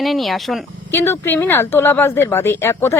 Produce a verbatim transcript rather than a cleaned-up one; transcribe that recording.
নিয়ে আসুন, কিন্তু ক্রিমিনাল তোলাবাজদের বাদে। এক কথায়।